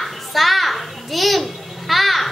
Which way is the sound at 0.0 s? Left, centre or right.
Centre.